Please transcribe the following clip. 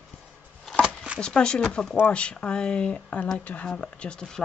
Especially for gouache, I like to have just a flat.